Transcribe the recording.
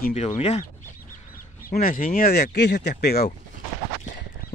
Pero mirá, una señal de aquella te has pegado.